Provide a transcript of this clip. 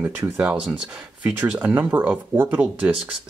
The 2000s features a number of orbital discs.